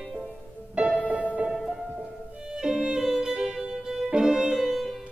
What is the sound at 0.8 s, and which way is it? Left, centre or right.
Music, right.